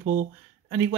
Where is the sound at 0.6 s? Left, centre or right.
Centre.